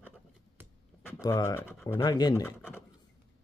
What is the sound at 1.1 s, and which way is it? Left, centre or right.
Speech, centre.